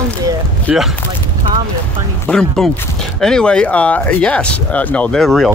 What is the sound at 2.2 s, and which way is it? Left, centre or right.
Speech, centre.